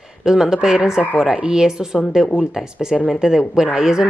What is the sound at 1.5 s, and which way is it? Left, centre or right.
Speech, centre.